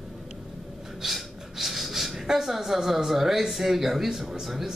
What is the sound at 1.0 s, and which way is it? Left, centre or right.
Speech, centre.